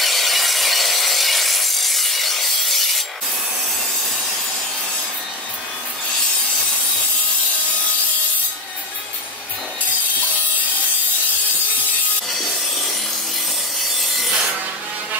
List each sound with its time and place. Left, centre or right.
0.0 s sawing: centre
12.3 s rub: centre
13.9 s wood: centre